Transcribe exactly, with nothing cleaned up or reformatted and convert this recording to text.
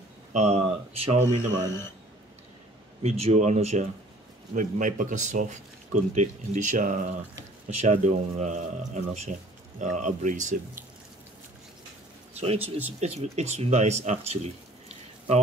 Uh, Xiaomi naman, medyo ano siya, may, may pagka-soft konti. Hindi siya masyadong uh, ano siya, uh, abrasive. So it's it's it's it's nice actually.